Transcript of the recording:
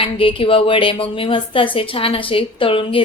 वांगे किंवा वडे मग मी मस्त असे छान असे तळून घेतले.